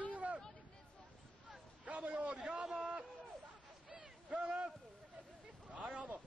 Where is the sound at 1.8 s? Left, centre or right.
Right.